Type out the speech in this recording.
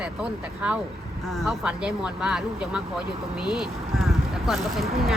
แต่ต้นแต่เข้า อ่า เข้าฝันยายมอนว่าลูกจะมาขออยู่ตรงนี้ อ่า แต่ก่อนก็เป็นทุ่งนา